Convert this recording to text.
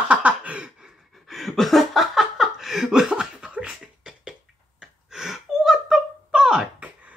What the fuck?